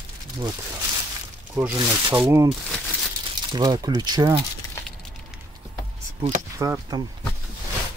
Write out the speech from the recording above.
Вот кожаный салон, два ключа с пуш-стартом.